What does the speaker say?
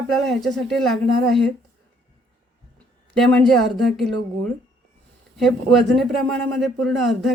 आपल्याला ह्याच्यासाठी लागणार आहेत ते म्हणजे अर्धा किलो गूळ. हे वजनी प्रमाणामध्ये पूर्ण अर्धा